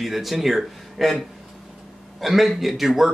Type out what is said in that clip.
that's in here, and I'm making it do work.